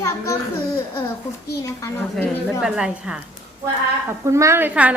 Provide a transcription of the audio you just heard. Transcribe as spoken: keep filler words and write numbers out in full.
ชอบก็คือเออคุกกี้นะคะน้อง โอเค ไม่เป็นไรค่ะ ขอบคุณมากเลยค่ะ。